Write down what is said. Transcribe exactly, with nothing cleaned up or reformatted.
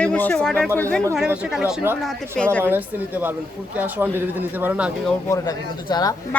বসে অর্ডার করবেন, ঘরে বসে কালেকশনগুলো হাতে পেয়ে যাবেন। সারা বাংলাদেশে নিতে পারবেন, full cash on ডেলিভারিতে নিতে পারবেন, আগে কাপড় পরে টাকা। কিন্তু যারা।